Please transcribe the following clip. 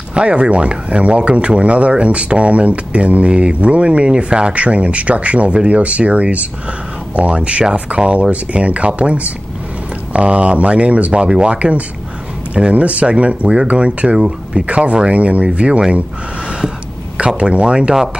Hi everyone, and welcome to another installment in the Ruhlin Manufacturing instructional video series on shaft collars and couplings. My name is Bobby Watkins, and in this segment we are going to be covering and reviewing coupling wind-up,